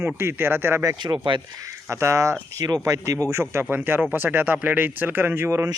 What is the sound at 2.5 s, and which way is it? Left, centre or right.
Speech, right.